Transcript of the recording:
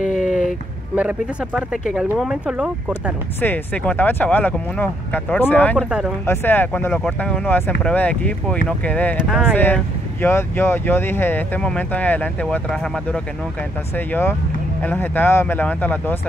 Me repite esa parte que en algún momento lo cortaron. Sí, cuando estaba chavala, como unos 14 ¿Cómo años. Cortaron? O sea, cuando lo cortan uno hacen prueba de equipo y no quedé. Entonces yo dije, de este momento en adelante voy a trabajar más duro que nunca. Entonces yo en los estados me levanto a las 12.